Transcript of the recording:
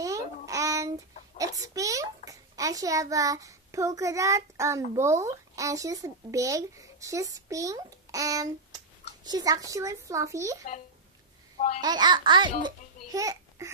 And it's pink, and she have a polka dot bow, and she's big. She's pink, and she's actually fluffy. And